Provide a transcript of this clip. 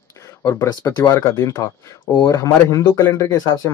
और बृहस्पतिवार का दिन था। और हमारे हिंदू कैलेंडर के हिसाब से।